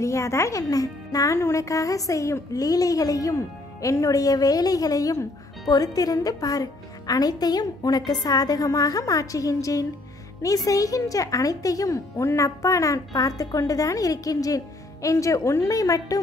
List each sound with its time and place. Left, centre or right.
0.0 s speech: left